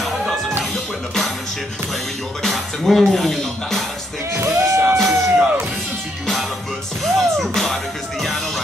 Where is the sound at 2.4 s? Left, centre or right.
Centre.